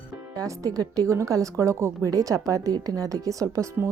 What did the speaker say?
ಜಾಸ್ತಿ ಗಟ್ಟಿಗೂ ಕಲಸ್ಕೊಳ್ಳೋಕೆ ಹೋಗಬೇಡಿ. ಚಪಾತಿ ಹಿಟ್ಟಿನ ಅದಕ್ಕೆ ಸ್ವಲ್ಪ ಸ್ಮೂತ್.